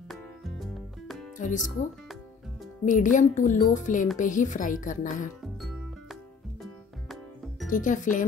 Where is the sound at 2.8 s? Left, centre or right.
Left.